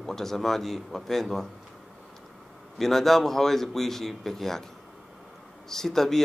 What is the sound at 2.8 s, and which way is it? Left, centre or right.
Speech, centre.